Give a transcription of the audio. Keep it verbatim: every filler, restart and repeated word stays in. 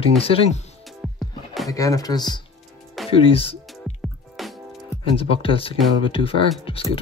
Everything is sitting. Again, if there's a few of these ends of bucktail sticking out a bit too far, just give it